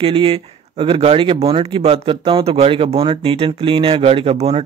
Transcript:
के लिए। अगर गाड़ी के बोनट की बात करता हूं तो गाड़ी का bonnet neat and clean है। गाड़ी का बोनट।